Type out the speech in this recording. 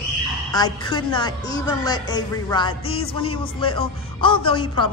I could not even let Avery ride these when he was little, although he probably